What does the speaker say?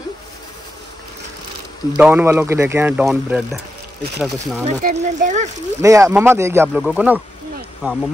Don वालों के लेके आए, डॉन ब्रेड, इस तरह कुछ नाम है। नहीं मम्मा देगी आप लोगों को ना। हाँ मम्मा।